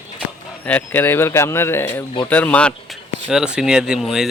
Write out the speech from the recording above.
একেবারে এবার আপনার ভোটের মাঠ এবার সিনিয়র দিমু। এই।